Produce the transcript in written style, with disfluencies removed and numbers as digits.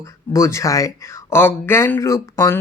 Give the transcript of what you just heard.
বোঝায়। অজ্ঞানরূপ।